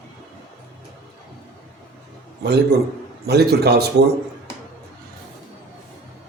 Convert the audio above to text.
மல்லித்தூள் 1/4 ஸ்பூன்.